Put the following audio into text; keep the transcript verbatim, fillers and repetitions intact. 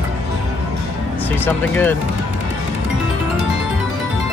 See something good.